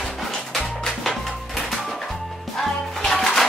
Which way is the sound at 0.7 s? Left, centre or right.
Left.